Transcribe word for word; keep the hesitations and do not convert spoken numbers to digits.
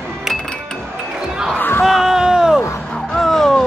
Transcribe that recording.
Oh! Oh!